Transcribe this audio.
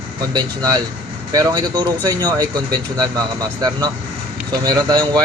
conventional. Pero ang ituturo ko sa inyo ay conventional, mga kamaster, no? So meron tayong